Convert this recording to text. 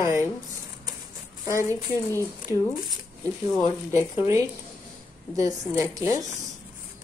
Times, and if you need to, if you want to decorate this necklace.